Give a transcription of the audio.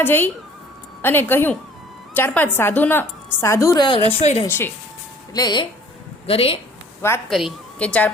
જઈ અને કહ્યું, ચાર પાંચ સાધુના સાધુ રસોઈ રહેશે. એટલે ઘરે વાત કરી કે ચાર.